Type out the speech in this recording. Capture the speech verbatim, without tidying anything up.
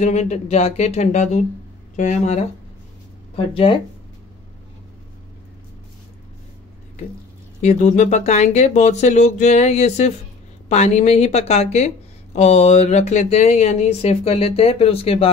में जाके ठंडा दूध जो है हमारा फट जाए। ये दूध में पकाएंगे। बहुत से लोग जो हैं ये सिर्फ पानी में ही पका के और रख लेते हैं, यानी सेव कर लेते हैं, फिर उसके बाद।